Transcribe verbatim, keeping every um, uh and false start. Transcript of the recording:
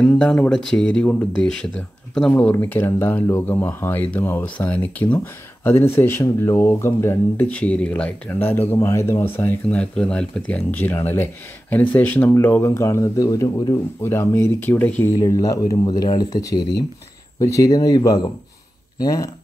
എന്താണ് ഇവിടെ ചേരി കൊണ്ട് ഉദ്ദേശിച്ചത്? അപ്പോൾ നമ്മൾ ഓർമ്മിക്കുക, രണ്ടാം ലോക മഹായുദ്ധം അവസാനിക്കുന്നു. അതിനുശേഷം ലോകം രണ്ട് ചേരികളായിട്ട്, രണ്ടാം ലോക മഹായുദ്ധം അവസാനിക്കുന്ന ആയിരത്തി തൊള്ളായിരത്തി നാൽപ്പത്തി അഞ്ചിലാണ് അല്ലേ. അതിനുശേഷം നമ്മൾ ലോകം കാണുന്നത് ഒരു ഒരു ഒരു അമേരിക്കയുടെ കീഴിലുള്ള ഒരു മുതലാളിത്ത ചേരിയും ഒരു ചേരി എന്ന വിഭാഗം.